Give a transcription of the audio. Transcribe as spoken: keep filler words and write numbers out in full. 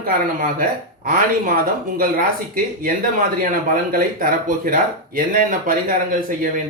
காரணமாக ஆனி மாதம் உங்கள் ராசிக்கு எந்த மாதிரியான பலன்களை தரப்போகிறார், என்னென்ன பரிகாரங்கள் செய்ய வேண்டும்.